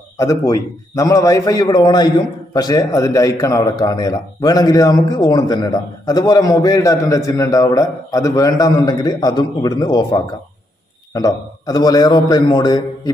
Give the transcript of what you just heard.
അത് പോയി. നമ്മളെ വൈഫൈ ഇവിടെ ഓണായിരിക്കും, പക്ഷേ അതിന്റെ ഐക്കൺ അവിടെ കാണുകയില്ല. വേണമെങ്കിൽ നമുക്ക് ഓണും തന്നെ ഇടാം. അതുപോലെ മൊബൈൽ ഡാറ്റന്റെ ചിഹ്നം ഉണ്ടാവും അവിടെ, അത് വേണ്ടാന്നുണ്ടെങ്കിൽ അതും ഇവിടുന്ന് ഓഫാക്കാം. കണ്ടോ? അതുപോലെ എയ്റോപ്ലെയിൻ മോഡ്.